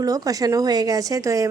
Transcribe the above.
কষানো হয়ে গেছে। তো।